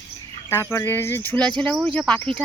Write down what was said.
তারপরে ঝুলা ঝুলা ওই যে পাখিটা।